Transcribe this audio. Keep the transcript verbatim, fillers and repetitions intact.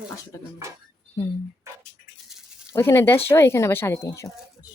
পাঁচশো টাকার মতো। হুম, ওইখানে দেড়শো, এখানে আবার সাড়ে তিনশো।